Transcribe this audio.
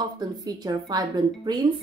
Often feature vibrant prints.